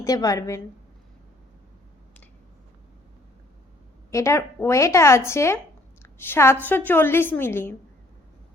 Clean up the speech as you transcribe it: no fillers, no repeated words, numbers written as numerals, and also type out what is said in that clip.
নিতে পারবেন। এটার ওয়েট আছে 740 মিলি।